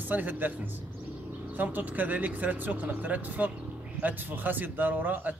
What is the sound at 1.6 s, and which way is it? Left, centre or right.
Speech, right.